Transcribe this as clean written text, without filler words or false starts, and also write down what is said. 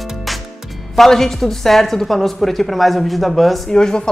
Fala gente, tudo certo? Do Panosso por aqui para mais um vídeo da Buzz e hoje vou falar